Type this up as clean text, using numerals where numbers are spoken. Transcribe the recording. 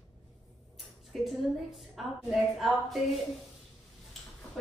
Let's get to the next outfit.